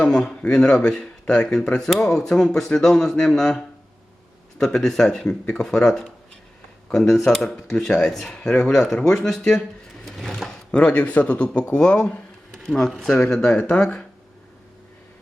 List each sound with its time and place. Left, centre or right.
0.0 s speech: centre
10.1 s sewing machine: centre
10.7 s speech: left
13.3 s speech: left